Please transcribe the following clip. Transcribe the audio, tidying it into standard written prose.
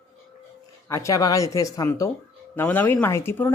आजच्या भागात इथेच थांबतो. नवनवीन माहितीपूर्ण.